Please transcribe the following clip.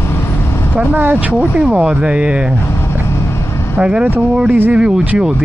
पर ना यार छोटी बहुत है ये, अगर थोड़ी सी भी ऊंची होती।